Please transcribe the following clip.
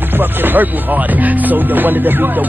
Fucking purple hearted. So you wanted to be the